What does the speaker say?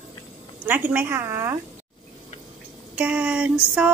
น่ากินไหมคะ แกงส้